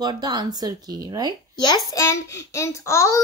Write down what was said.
Got the answer key, right? Yes, and all.